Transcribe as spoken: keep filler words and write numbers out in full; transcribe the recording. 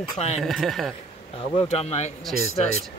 Clanged. Uh, well done, mate. That's, that's Cheers, dude.